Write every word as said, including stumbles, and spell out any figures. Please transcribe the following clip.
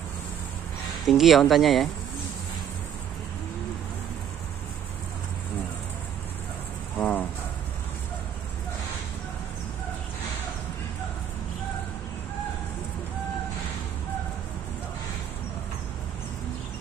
Tinggi ya untanya ya. Hmm. Hmm.